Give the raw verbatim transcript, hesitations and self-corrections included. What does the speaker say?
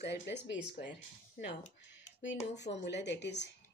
Square plus b square. Now we know formula, that is.